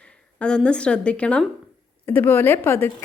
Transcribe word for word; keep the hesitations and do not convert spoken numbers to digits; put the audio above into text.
അതൊന്ന് ശ്രദ്ധിക്കണം. ഇതുപോലെ പതുക്കെ.